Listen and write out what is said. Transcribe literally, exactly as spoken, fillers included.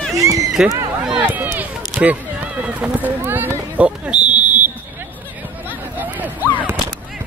¿Qué? ¿Qué? Oh.